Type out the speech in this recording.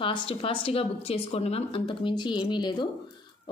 ఫాస్ట్గా బుక్ చేసుకోండి మ్యామ్, అంతకు మించి ఏమీ లేదు.